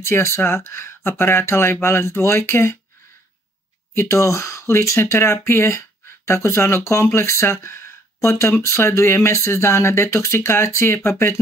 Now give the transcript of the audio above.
Sa aparata Life Balance dvojke i to lične terapije, takozvanog kompleksa. Potom sleduje mesec dana detoksikacije, pa 15